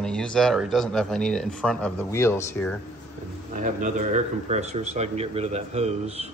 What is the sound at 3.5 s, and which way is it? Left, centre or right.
Speech, right.